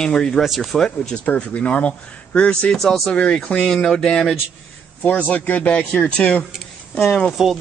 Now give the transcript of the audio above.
Where you'd rest your foot, which is perfectly normal. Rear seats also very clean, no damage. Floors look good back here too. And we'll fold